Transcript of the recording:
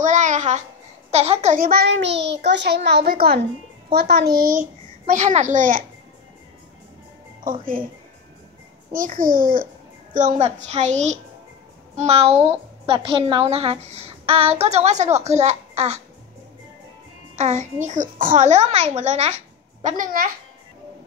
ก็ได้นะคะ แต่ถ้าเกิดที่บ้านไม่มีก็ใช้เมาส์ไปก่อน เพราะว่าตอนนี้ไม่ถนัดเลยอะ โอเค นี่คือ ลงแบบใช้ เมาส์แบบ pen เมาส์นะคะ ก็จะว่าสะดวกขึ้นแล้ว อ่ะ นี่คือขอเริ่มใหม่หมดเลยนะ แป๊บหนึ่งนะ